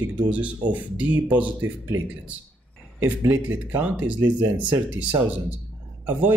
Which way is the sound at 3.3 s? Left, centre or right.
Right.